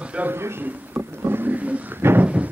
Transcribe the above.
Ja, Bierchen.